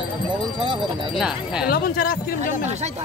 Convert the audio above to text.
লবণ ছাড়া হবে না। না, হ্যাঁ, লবণ ছাড়া আইসক্রিম জমবে না।